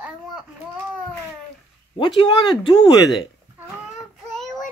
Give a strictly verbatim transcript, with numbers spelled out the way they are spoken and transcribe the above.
I want more. What do you want to do with it? I want to play with.